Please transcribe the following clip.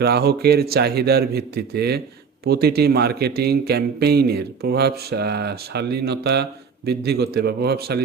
গ্রাহকের চাহিদার ভিত্তিতে প্রতিটি মার্কেটিং ক্যাম্পেইনের প্রভাবশালীনতা বৃদ্ধি করতে বা প্রভাবশালী।